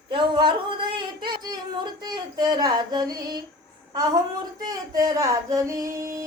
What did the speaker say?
तेव्हा हृदय त्याची मूर्ती ते राजली, अहो मूर्ती ते राजली.